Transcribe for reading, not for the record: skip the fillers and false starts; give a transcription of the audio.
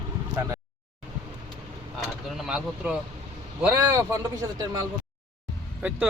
আর ধরুন মালপত্র ঘরে 15-20 হাজার টাকার মালপত্র। এই তো।